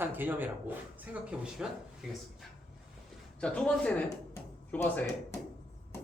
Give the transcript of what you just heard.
개념이라고 생각해 보시면 되겠습니다. 자, 두 번째는 교과서에.